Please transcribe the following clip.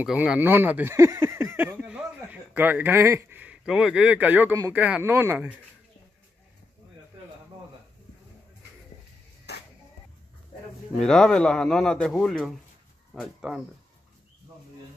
Que es una anona. ¿Cómo que cayó como que es anona? Mira, ve las anonas de Julio. Ahí están.